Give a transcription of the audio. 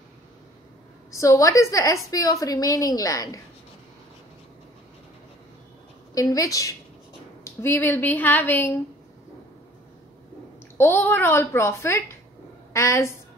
So what is the SP of remaining land, in which we will be having overall profit as